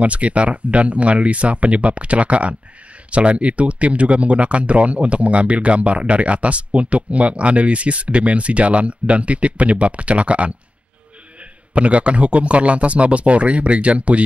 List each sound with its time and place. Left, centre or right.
0.0 s speech: right
11.7 s speech: right